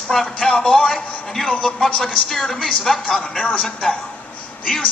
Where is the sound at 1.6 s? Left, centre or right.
Centre.